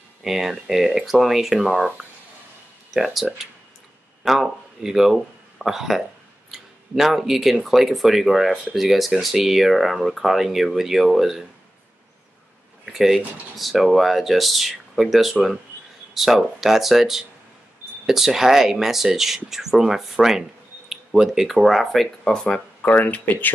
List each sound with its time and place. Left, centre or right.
0.2 s speech: centre
2.9 s speech: centre
12.8 s speech: centre
22.8 s speech: left